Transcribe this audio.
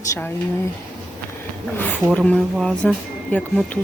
Чайної форми ваза, як мотузка.